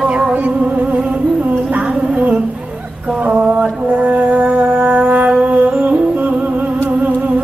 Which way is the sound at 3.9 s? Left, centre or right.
Right.